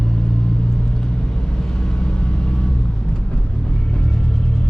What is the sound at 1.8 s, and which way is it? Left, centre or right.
Vehicle, left.